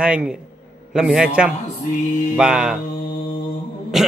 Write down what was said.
5200 và.